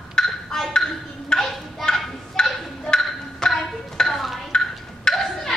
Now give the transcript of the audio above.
I think it mate without mistaken, don't you, Frankenstein? What's the